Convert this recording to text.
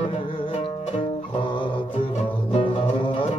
Hatıralar.